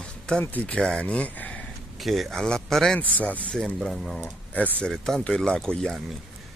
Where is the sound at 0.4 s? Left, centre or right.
Left.